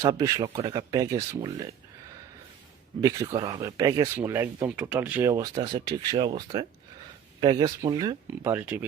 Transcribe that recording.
26 লক্ষ টাকা প্যাকেজ মূল্যে বিক্রি করা হবে। প্যাকেজ মূল্যে একদম টোটাল যে অবস্থা আছে ঠিক সে অবস্থায় প্যাকেজ মূল্যে বাড়িটি।